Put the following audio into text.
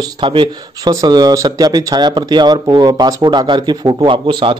स्व सत्यापित छाया प्रतियां और पासपोर्ट आकार की फोटो आपको साथ।